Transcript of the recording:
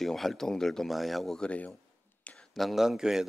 지금 활동들도 많이 하고 그래요. 남광교회도.